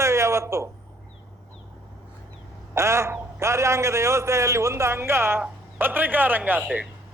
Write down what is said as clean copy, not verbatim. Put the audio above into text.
ಯಾವತ್ತು. ಕಾರ್ಯಾಂಗದ ವ್ಯವಸ್ಥೆಯಲ್ಲಿ ಒಂದು ಅಂಗ ಪತ್ರಿಕಾ ರಂಗ ಅಂತ ಹೇಳಿ.